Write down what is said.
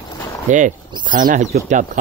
ए खाना है चुपचाप खा।